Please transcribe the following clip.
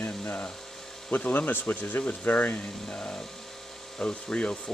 And with the limit switches, it was varying 03, 04.